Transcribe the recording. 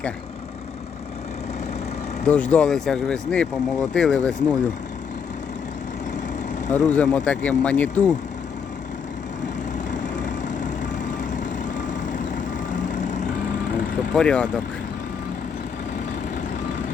Дождалися ж весни, помолотили весною. Грузимо таким маніту. Так що порядок.